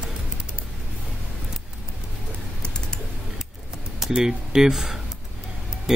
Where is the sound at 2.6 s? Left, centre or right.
Centre.